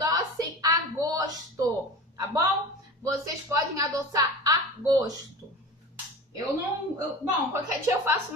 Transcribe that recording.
Adocem a gosto, tá bom? Vocês podem adoçar a gosto. Eu não... Bom, qualquer dia eu faço.